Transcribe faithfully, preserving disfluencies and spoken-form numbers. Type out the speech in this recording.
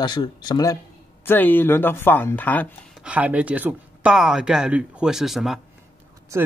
是什么呢？这一轮的反弹还没结束，大概率会是什么？这。